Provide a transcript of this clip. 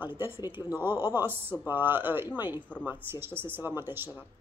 Ali definitivno ova osoba ima informacije što se sa vama dešava.